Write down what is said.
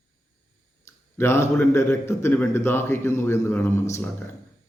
രാഹുലിന്റെ രക്തത്തിന് വേണ്ടി ദാഹിക്കുന്നു എന്ന് വേണം മനസ്സിലാക്കാൻ.